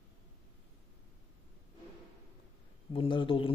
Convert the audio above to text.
Bunları doldurmak.